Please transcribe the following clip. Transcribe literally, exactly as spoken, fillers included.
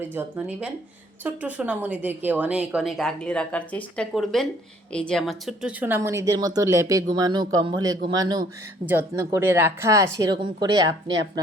যত্ন নেবেন। ছোট্ট সোনামণিদেরকে অনেক অনেক আগলে রাখার চেষ্টা করবেন। এই যে আমার ছোট্ট সোনামণিদের মতো লেপে ঘুমানো, কম্বলে ঘুমানো, যত্ন করে রাখা, সেরকম করে আপনি আপনার।